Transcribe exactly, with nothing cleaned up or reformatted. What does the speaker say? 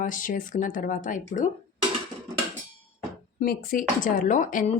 Wash చేసుకున్న తర్వాత ఇప్పుడు మిక్సీ జార్లో ఎంత.